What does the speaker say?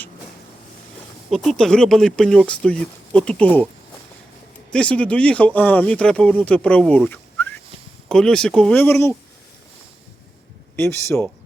Отут гребаний пеньок стоїть. Отут того. Ти сюди доїхав, ага, мені треба повернути праворуч. Колёсико вивернув. І все.